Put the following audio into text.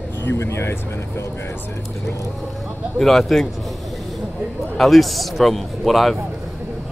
You in the eyes of NFL guys, if at all? You know, I think, at least from what I've